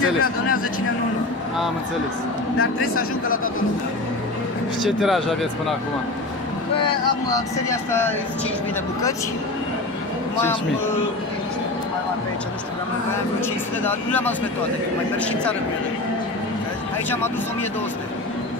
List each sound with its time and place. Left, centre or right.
0.0 s speech: left
4.8 s speech: centre
7.2 s speech: centre
13.8 s speech: centre